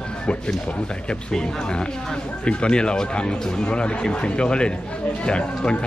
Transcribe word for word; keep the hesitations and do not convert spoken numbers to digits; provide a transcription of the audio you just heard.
บดเป็นผงใส่แคปซูลนะฮะซึ่งตอนนี้เราทางศูนย์ของเราในเกมเซ็นก็เลยแจกต้น